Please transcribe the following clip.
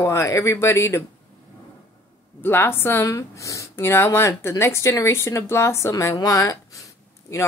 Want everybody to blossom. You know, I want the next generation to blossom. I want, you know,